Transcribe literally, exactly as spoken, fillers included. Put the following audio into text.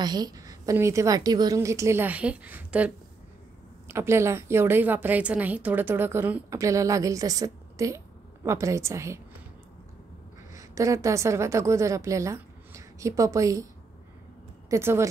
आहे, पण मी इथे वाटी भरून घेतलेलं आहे. तर आपल्याला एवढंही वापरायचं नाही, थोडं थोडं करून आपल्याला लागेल तसं ते वापरायचं आहे. तर आता सर्वात अगोदर आपल्याला ही पपई त्याचं वर.